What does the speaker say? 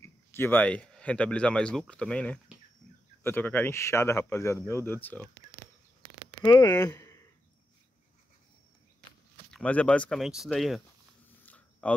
Que vai rentabilizar mais lucro também, né? Eu tô com a cara inchada, rapaziada. Meu Deus do céu. Mas é basicamente isso daí, ó.